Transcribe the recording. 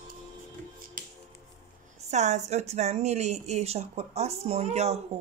150 milli, és akkor azt mondja, hogy